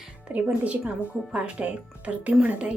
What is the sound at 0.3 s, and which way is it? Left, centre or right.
A woman's voice, centre.